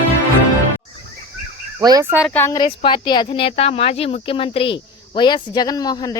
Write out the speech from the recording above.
YSR Congress party అధినేత మాజీ ముఖ్యమంత్రి వైఎస్ జగన్మోహన్.